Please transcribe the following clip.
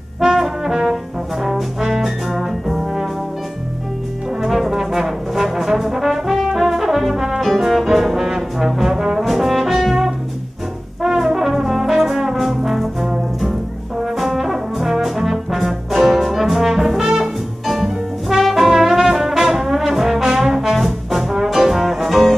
(no speech)